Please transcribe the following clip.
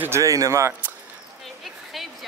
Verdwenen, maar... Nee, ik vergeef het.